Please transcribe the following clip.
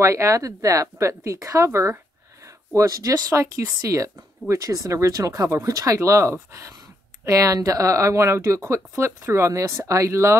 I added that, but the cover was just like you see it, which is an original cover, which I love. And I want to do a quick flip through on this. I love